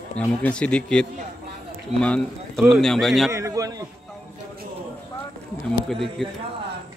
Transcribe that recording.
Nyamuknya sih dikit, cuman temen yang banyak. Nyamuknya dikit.